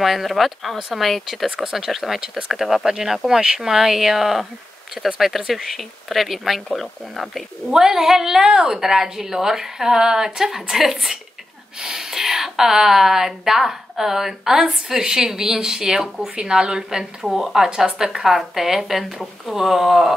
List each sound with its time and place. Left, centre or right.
0.0 s speech: centre
5.5 s speech: centre
7.7 s a woman's voice: centre
17.2 s speech: centre
17.6 s a woman's voice: right
17.9 s speech: centre